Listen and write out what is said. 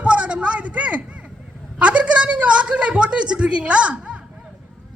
போராட்டம்னா இதுக்கு அதற்கு தான் நீங்க வாக்குகளை போட்டு வச்சிட்டு இருக்கீங்களா?